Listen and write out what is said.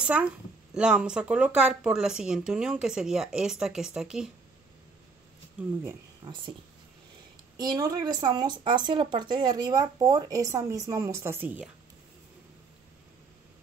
Esa la vamos a colocar por la siguiente unión, que sería esta que está aquí. Muy bien, así. Y nos regresamos hacia la parte de arriba por esa misma mostacilla.